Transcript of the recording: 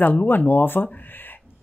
Da lua nova.